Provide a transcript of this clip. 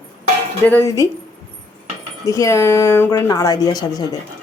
দে তো দিদি, দেখি এরম করে নাড়ায় দেওয়ার সাথে সাথে।